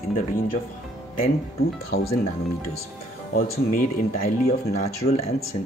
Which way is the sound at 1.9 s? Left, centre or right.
Left.